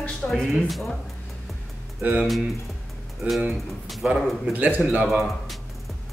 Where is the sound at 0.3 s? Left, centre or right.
Centre.